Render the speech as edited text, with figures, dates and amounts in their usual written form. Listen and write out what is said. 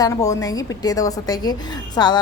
പോകുന്നതെങ്കിൽ പിറ്റേ ദിവസത്തേക്ക് സാധാ.